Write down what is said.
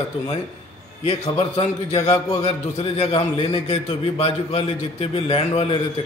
तो मैं ये कब्रिस्तान की जगह को अगर दूसरे जगह हम लेने गए तो भी बाजू वाले जितने भी लैंड वाले रहते।